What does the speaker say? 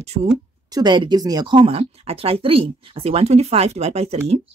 2. Too bad, it gives me a comma. I try 3. I say 125 divided by 3.